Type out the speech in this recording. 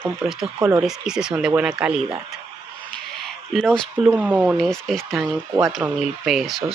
Compro estos colores y si son de buena calidad. Los plumones están en 4.000 pesos.